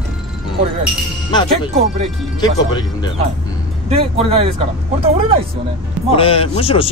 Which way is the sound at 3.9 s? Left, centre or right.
Centre.